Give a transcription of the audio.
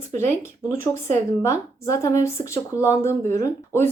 Bir renk. Bunu çok sevdim ben. Zaten benim sıkça kullandığım bir ürün. O yüzden